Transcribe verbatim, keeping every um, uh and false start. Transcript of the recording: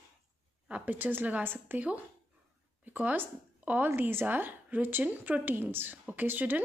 आप पिक्चर्स लगा सकते हो because all these are rich in proteins. Okay students.